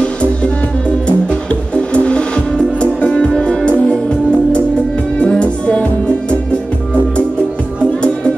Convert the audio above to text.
Me, myself.